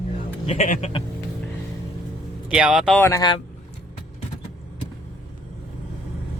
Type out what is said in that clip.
เกียร์ออโต้นะครับ